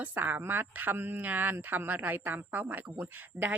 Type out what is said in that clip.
สามารถทำงานทำอะไรตามเป้าหมายของคุณได้